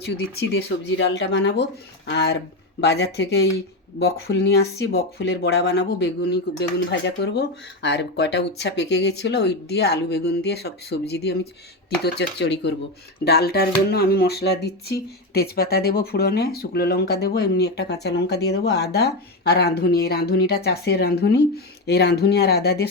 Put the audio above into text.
দিচ্ছি, দিয়ে সবজি ডালটা বানাবো। আর বাজার থেকে এই বকফুল নিয়ে আসছি, বকফুলের বড়া বানাবো, বেগুন ভাজা করব। আর কয়টা উচ্ছা পেকে গেছিলো, ওই দিয়ে আলু বেগুন দিয়ে সব সবজি দিয়ে আমি তিতো চচ্চড়ি করব। ডালটার জন্য আমি মশলা দিচ্ছি, তেজপাতা দেবো ফোড়নে, শুকনো লঙ্কা দেবো, এমনি একটা কাঁচা লঙ্কা দিয়ে দেবো, আদা আর রাঁধুনি। এই রাঁধুনিটা চাষের রাঁধুনি, এই রাঁধুনি আর আদা দিয়ে।